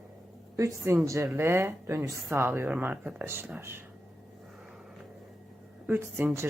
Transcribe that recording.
3 zincirle dönüş sağlıyorum arkadaşlar. 3 zincir.